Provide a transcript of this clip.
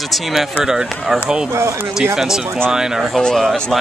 It's a team effort. Our whole defensive line, our whole line.